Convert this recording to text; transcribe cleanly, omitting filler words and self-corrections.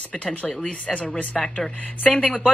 Potentially, at least as a risk factor. Same thing with blood.